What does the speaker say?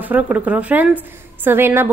ஆஃபரும் கொடுக்குறோம் friends. So வேணா.